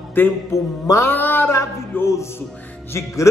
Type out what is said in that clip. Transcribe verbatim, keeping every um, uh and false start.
Tempo maravilhoso de grande